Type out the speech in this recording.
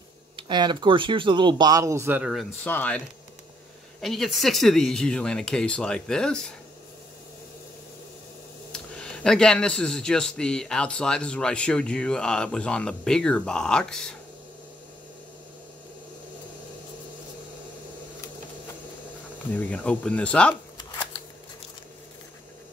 And of course, here's the little bottles that are inside. And you get 6 of these usually in a case like this. And again, this is just the outside. This is what I showed you was on the bigger box. Maybe we can open this up.